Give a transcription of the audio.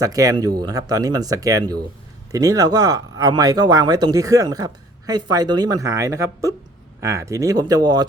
แกนอยู่นะครับ ตอนนี้มันสแกนอยู่ ทีนี้เราก็เอาไมค์ก็วางไว้ตรงที่เครื่องนะครับ ให้ไฟตรงนี้มันหายนะครับปุ๊บ ทีนี้ผมจะวอ